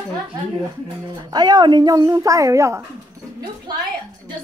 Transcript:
Yog nws nyoog nuj ntxhais yog.